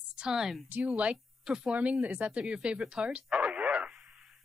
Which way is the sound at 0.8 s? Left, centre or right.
Right.